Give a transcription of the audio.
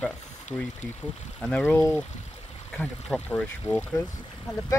About 3 people, and they're all kind of properish walkers. And the